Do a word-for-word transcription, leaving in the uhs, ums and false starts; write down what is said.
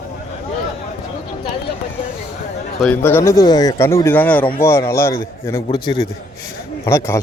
So இந்த கன்று கண்ணுக்குட்டி தாங்க ரொம்ப நல்லா இருக்குது, எனக்கு பிடிச்சிருக்குது. ஆனால் கால்.